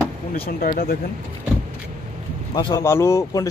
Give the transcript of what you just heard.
কন্ডিশনটা এটা দেখেন, মাশাআল্লাহ ভালো।